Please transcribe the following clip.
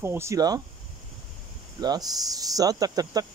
Font aussi là. Là, ça, tac, tac, tac.